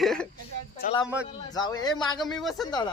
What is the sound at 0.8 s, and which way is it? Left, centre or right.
Speech, left.